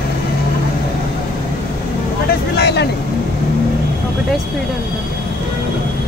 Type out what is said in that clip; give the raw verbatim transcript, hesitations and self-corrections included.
ఒకటే స్పీడ్ వెళ్ళండి. ఒకటే స్పీడ్ వెళ్తాం.